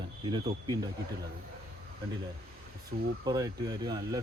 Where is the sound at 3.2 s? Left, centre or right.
Centre.